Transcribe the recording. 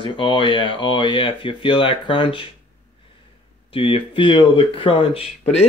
Oh yeah, oh yeah, if you feel that crunch, do you feel the crunch? But it